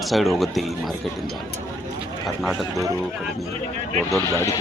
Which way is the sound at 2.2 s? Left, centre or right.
Centre.